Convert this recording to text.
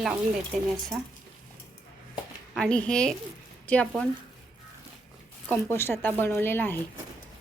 लावून देते मी असा. आणि हे जे आपण कंपोस्ट आता बनवलेलं आहे.